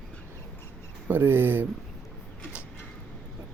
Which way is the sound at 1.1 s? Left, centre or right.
Right.